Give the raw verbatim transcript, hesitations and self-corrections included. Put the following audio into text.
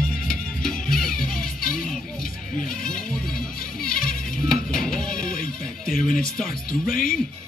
Take at least three weeks. We have more than enough food. We go all the way back there and it starts to rain.